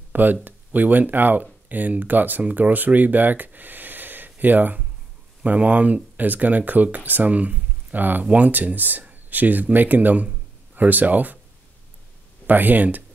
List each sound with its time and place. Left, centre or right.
0.1 s speech: right
12.4 s speech: right